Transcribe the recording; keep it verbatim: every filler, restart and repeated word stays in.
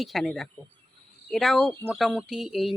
এইখানে দেখো, এরাও মোটামুটি এই।